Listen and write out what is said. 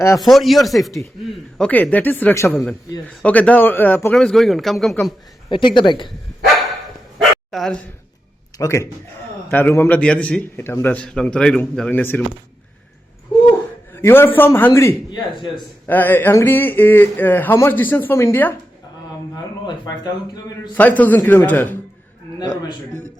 For your safety. Okay, that is Raksha Bandhan. Yes. Okay, the program is going on. Come, come, come. Take the bag. তার ওকে, তার room আমরা দিয়া দিছি। এটা আমরা লংতরাই room, জানি না room. You are from Hungary? Yes. Hungary, how much distance from India? I don't know, like 5,000 kilometers. 5,000 kilometer. 6,000? Never measured it.